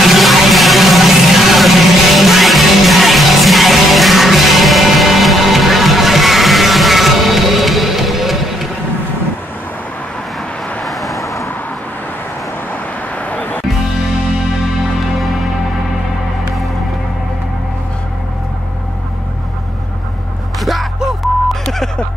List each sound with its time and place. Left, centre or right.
0.0 s music: centre
10.8 s vehicle: centre
13.2 s music: left
15.1 s music: centre
21.6 s a sound: centre